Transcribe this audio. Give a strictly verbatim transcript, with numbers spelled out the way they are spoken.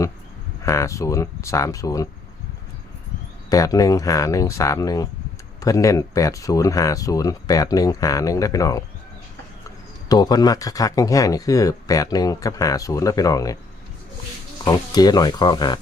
ห้าศูนย์สามศูนย์ แปดหนึ่งห้าหนึ่งสามหนึ่งเพื่อนเน้นแปดศูนย์ห้าศูนย์แปดหนึ่งห้าหนึ่งได้พี่น้อง ตัวเพิ่นมักคักๆแห้งๆนี่คือแปดหนึ่งกับห้าศูนย์ได้พี่น้องเนี่ย ของเจ๊หน่อยคลองหาด